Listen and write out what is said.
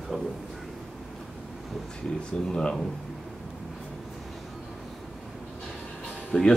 Cover. Okay, so now the ears.